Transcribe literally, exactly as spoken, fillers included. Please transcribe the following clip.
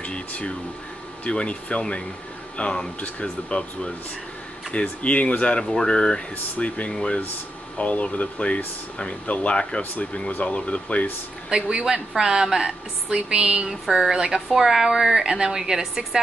To do any filming, um, just because the Bubs was, his eating was out of order, his sleeping was all over the place. I mean, the lack of sleeping was all over the place. Like, we went from sleeping for like a four hour and then we'd get a six hour.